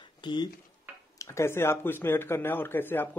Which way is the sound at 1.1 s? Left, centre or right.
Left.